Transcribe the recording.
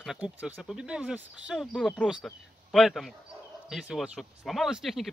На куб це все победил, все было просто. Поэтому, если у вас что-то сломалось в технике,